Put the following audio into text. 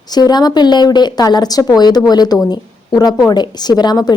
ശിവരാമപിള്ളയുടെ തളർച്ച പോയതുപോലെ തോന്നി. ഉറപ്പോടെ ശിവരാമപിള്ള.